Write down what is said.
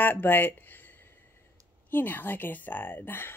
But, you know, like I said,